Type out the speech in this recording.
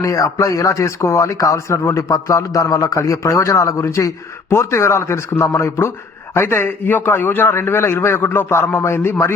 Apply ఎలా చేసుకోవాలి, కావాల్సినటువంటి పత్రాలు, దానివల్ల కలిగే ప్రయోజనాల గురించి పూర్తి వివరాలు తెలుసుకుందాం మనం ఇప్పుడు. అయితే ఈ యొక్క యోజన 2021లో ప్రారంభమైంది. మరియు